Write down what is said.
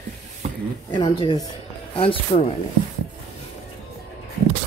And I'm just unscrewing it.